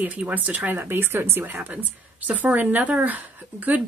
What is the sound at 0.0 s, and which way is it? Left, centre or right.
Speech, right.